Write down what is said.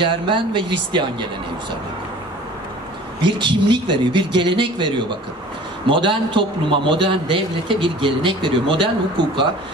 Cermen ve Hristiyan geleneği üzerine. Bir kimlik veriyor, bir gelenek veriyor bakın. Modern topluma, modern devlete bir gelenek veriyor. Modern hukuka,